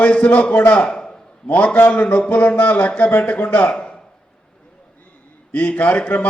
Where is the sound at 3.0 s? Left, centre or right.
Left.